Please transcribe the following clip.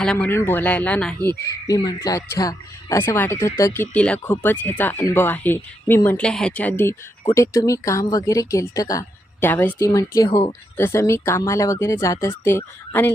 म्हणून बोलायला नाही. मी म्हटलं अच्छा. असं वाटत होतं की तिला खूपच ह्याचा अनुभव आहे. मी म्हटलं ह्याच्या आधी कुठे तुम्ही काम वगैरे केलं का? त्यावेळेस ती म्हटली हो, तसं मी कामाला वगैरे जात असते आणि.